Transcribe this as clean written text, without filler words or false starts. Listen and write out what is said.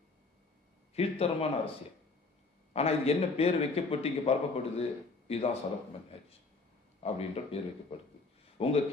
கீழ்த்தரமான அரசியல். ஆனால் இது என்ன பேர் வைக்கப்பட்டு இங்கே பரப்பப்படுது? இதுதான் சலஃப் மன்ஹஜ் அப்படின்ற பேர் வைக்கப்படுது. உங்கள்.